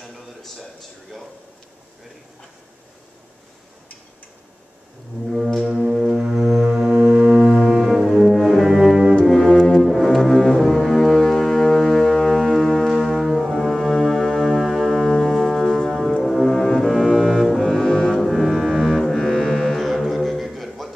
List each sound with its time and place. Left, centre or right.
5.6 s music: centre
6.6 s music: right
7.4 s cello: right
8.0 s music: centre
9.5 s music: centre
9.9 s music: centre
13.0 s brass instrument: centre
13.7 s music: centre
14.5 s music: centre
18.1 s music: centre